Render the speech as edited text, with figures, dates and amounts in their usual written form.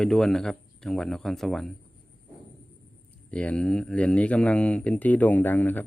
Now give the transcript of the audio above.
ด้วนนะครับ จังหวัดนครสวรรค์ เหรียญนี้กำลังเป็นที่โด่งดังนะครับ